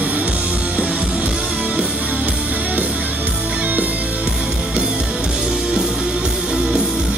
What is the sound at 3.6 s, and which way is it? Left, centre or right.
Music, right.